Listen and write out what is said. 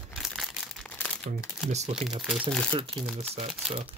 I'm mislooking at this. I think there's 13 in this set, so.